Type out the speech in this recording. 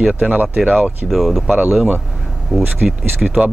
Até na lateral aqui do paralama, o escrito